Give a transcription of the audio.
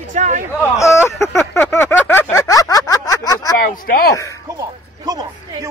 Time. They just bounced off. Come on, come on.